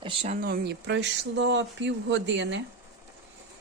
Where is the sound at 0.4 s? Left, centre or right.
Right.